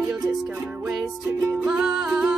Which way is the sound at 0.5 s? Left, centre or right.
Right.